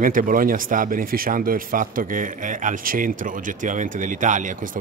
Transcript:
Bologna sta beneficiando del fatto che è al centro oggettivamente dell'Italia in questo.